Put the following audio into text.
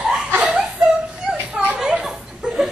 That was so cute, Thomas.